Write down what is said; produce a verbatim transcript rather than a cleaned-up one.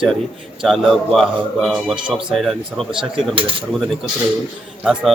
कर्मचारी, चालक, वाहक, वर्कशॉप साईड आणि सर्व प्रशासकीय कर्मचारी सर्वजण एकत्र येऊन हा.